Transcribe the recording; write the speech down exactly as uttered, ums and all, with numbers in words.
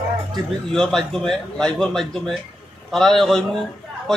TV year মাধ্যমে, লাইভের মাধ্যমে তারা কইমু।